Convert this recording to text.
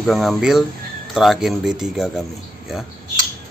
Juga ngambil Tragen B3 kami ya.